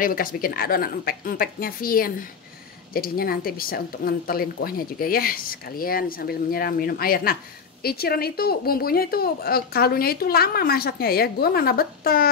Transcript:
Bekas bikin adonan empek-empeknya Vien. Jadinya nanti bisa untuk ngentelin kuahnya juga ya, sekalian sambil menyiram minum air. Nah, Ichiran itu bumbunya itu kaldunya itu lama masaknya ya. Gue mana betah.